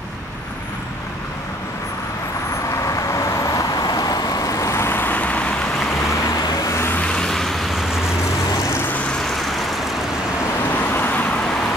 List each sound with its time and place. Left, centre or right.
2.8 s vehicle: left
6.3 s vehicle: left
7.1 s vehicle: centre
9.3 s vehicle: centre
10.8 s vehicle: left